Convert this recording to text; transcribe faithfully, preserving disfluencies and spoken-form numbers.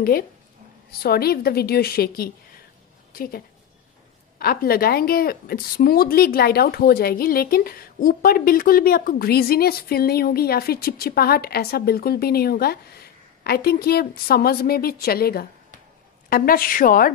Sorry if the video shaky, ठीक है। आप लगाएंगे, smoothly glide out हो जाएगी, लेकिन ऊपर बिल्कुल भी आपको ग्रीजीनेस फील नहीं होगी या फिर चिपचिपाहट ऐसा बिल्कुल भी नहीं होगा। I think ये समर्स में भी चलेगा, I am not sure.